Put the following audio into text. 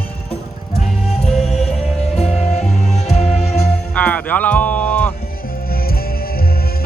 เดี๋ยวเรา